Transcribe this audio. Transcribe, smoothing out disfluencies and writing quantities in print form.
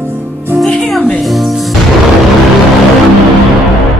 Damn it!